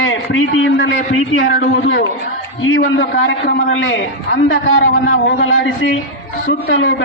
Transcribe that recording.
ಪ್ರೀತಿಯಿಂದಲೇ ಪ್ರೀತಿ ಹರಡುವುದು. ಈ ಒಂದು ಕಾರ್ಯಕ್ರಮದಲ್ಲಿ ಅಂಧಕಾರವನ್ನು ಹೋಗಲಾಡಿಸಿ ಸುತ್ತಲೂ.